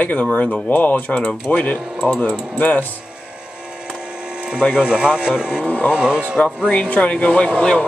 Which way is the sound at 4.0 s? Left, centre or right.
Centre.